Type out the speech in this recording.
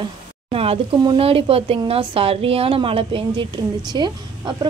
நான் அதுக்கு முன்னாடி பார்த்திங்கன்னா சரியான மழை பெஞ்சிட்டு இருந்துச்சு. அப்புறம்.